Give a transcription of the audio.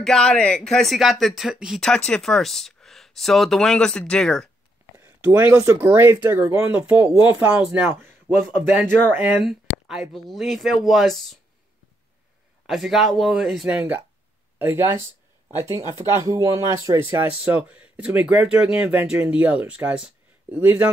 Got it, because he touched it first. So the win goes to Digger. The win goes to Grave Digger, going to full Wolf Hounds now with Avenger and I believe it was, I forgot what his name got. Guys, I think I forgot who won last race, guys. So it's gonna be Grave Digger and Avenger and the others, guys. Leave down.